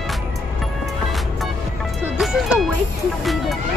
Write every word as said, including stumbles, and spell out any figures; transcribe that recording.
So this is the way to see the